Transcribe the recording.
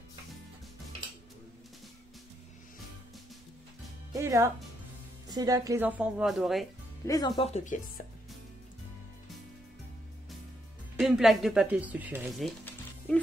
Et là, c'est là que les enfants vont adorer les emporte-pièces. Une plaque de papier sulfurisé. Une